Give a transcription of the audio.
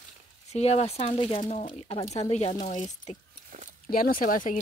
Sigue avanzando, ya no se va a seguir.